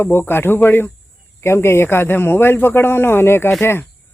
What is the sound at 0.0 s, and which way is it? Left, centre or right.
Speech, left.